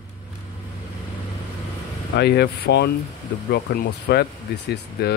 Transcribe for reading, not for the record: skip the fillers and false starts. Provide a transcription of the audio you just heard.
I have found the broken MOSFET. This is the